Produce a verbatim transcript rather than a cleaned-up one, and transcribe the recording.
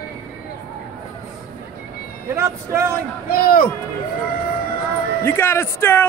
Get up, Sterling. Go! You got it, Sterling.